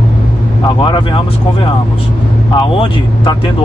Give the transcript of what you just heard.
Agora venhamos e convenhamos. Aonde está tendo